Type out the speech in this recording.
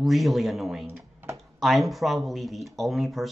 Really annoying. I'm probably the only person.